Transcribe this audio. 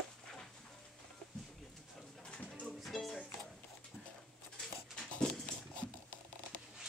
Getting the toe down. Oh, sorry, sorry.